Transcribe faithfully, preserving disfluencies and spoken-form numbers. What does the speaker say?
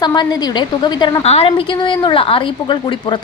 സമ്മാൻ നിധിയുടെ തുക വിതരണം ആരംഭിക്കുന്നു എന്നുള്ള അറിയിപ്പുകൾ കൂടി പുറത്തു.